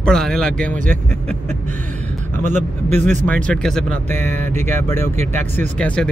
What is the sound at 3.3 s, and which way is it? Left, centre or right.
Speech, centre.